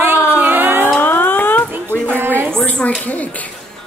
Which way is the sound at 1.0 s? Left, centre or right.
Left.